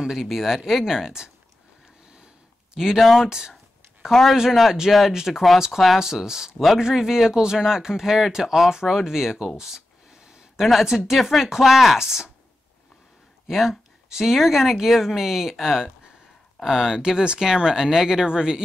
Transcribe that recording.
Somebody be that ignorant? You don't, cars are not judged across classes. Luxury vehicles are not compared to off-road vehicles. They're not, it's a different class. Yeah? So you're going to give me, give this camera a negative review.